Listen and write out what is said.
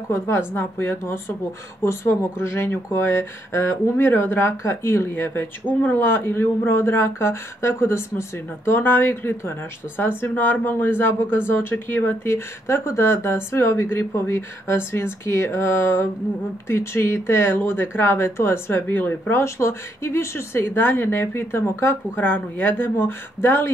Od vas zna po jednu osobu u svom okruženju koja umire od raka ili je već umrla ili umro od raka, tako da smo se i na to navikli, to je nešto sasvim normalno i za Boga za očekivati, tako da svi ovi gripovi, svinjski, ptičji, te lude krave, to je sve bilo i prošlo i više se i dalje ne pitamo kakvu hranu jedemo, da li